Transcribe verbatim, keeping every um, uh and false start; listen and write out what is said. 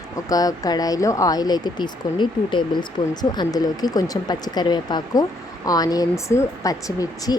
ఒక కడాయిలో ఆయిల్ అయితే తీసుకోండి, టూ టేబుల్ స్పూన్స్. అందులోకి కొంచెం పచ్చి కరివేపాకు, ఆనియన్స్, పచ్చిమిర్చి.